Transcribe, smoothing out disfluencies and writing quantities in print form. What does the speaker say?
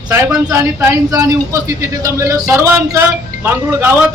साहेबांचा आणि ताईंचा आणि उपस्थित येथे जमलेल्या सर्वांचा मांगरूळ गावात.